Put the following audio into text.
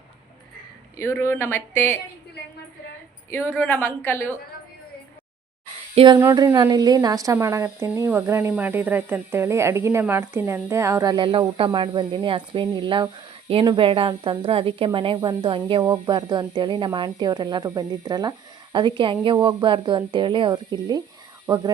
ಇವರು ನಮ್ಮ ಅತ್ತೆ, ಇವರು ನಮ್ಮ ಅಂಕಲು. ಇವಾಗ ನೋಡ್ರಿ, ನಾನಿಲ್ಲಿ ನಾಷ್ಟ ಮಾಡಾಕತ್ತೀನಿ. ಒಗ್ಗರಣೆ ಮಾಡಿದ್ರಾಯ್ತು ಅಂತೇಳಿ ಅಡುಗೆನೇ ಮಾಡ್ತೀನಿ ಅಂದೆ. ಅವ್ರು ಅಲ್ಲೆಲ್ಲ ಊಟ ಮಾಡಿ ಬಂದೀನಿ, ಹಸ್ವೇನಿಲ್ಲ, ಏನು ಬೇಡ ಅಂತಂದರು. ಅದಕ್ಕೆ ಮನೆಗೆ ಬಂದು ಹಂಗೆ ಹೋಗ್ಬಾರ್ದು ಅಂತೇಳಿ ನಮ್ಮ ಆಂಟಿಯವರೆಲ್ಲರೂ ಬಂದಿದ್ರಲ್ಲ, ಅದಕ್ಕೆ ಹಂಗೆ ಹೋಗ್ಬಾರ್ದು ಅಂತೇಳಿ ಅವ್ರಿಗಿಲ್ಲಿ ಒಗ್ಗರಣೆ.